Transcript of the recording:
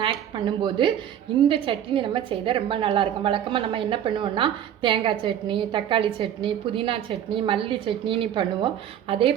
Snack பண்ணும்போது இந்த சட்னி நம்ம செய்தால் ரொம்ப நல்லாயிருக்கும். வழக்கமாக நம்ம என்ன பண்ணுவோம்னா தேங்காய் சட்னி, தக்காளி சட்னி, புதினா சட்னி, மல்லி சட்னின்னு பண்ணுவோம். அதே.